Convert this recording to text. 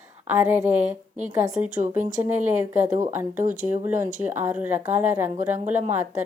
అరెరే, నీకు అసలు చూపించనే లేదు కదూ అంటూ జేబులోంచి 6 రకాల రంగురంగుల మాత్రలు.